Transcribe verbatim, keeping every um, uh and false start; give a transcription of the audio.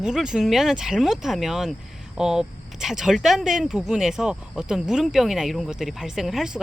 물을 주면 잘못하면 어, 절단된 부분에서 어떤 무름병이나 이런 것들이 발생을 할 수가.